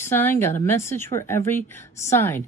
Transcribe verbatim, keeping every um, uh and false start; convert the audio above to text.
Sign got a message for every sign.